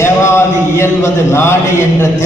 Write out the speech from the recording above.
ஏறாது இயல்வது நாடு என்ற.